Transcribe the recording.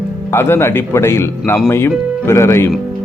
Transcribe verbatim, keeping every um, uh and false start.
அதன் அடிப்படையில் நம்மையும் பிறரையும்.